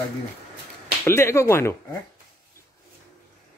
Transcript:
Lagi ni. Pelik ko guano? Eh?